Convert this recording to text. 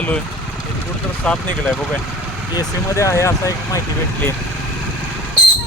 इथून तर साप निघलाय, बघूया. AC मध्ये आहे असं एक माहिती भेटली.